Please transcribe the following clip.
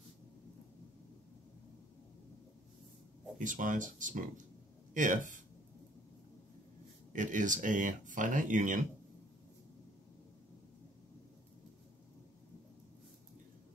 Piecewise smooth. If it is a finite union